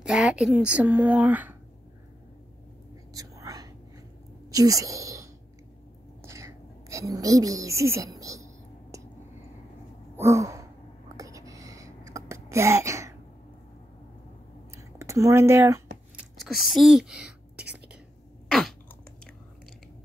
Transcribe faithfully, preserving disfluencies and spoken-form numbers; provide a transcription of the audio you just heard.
That in some more. Some more juicy. Then maybe season meat. Whoa. Okay. Let's go put that. Put some more in there. Let's go see. Tastes like. Ah.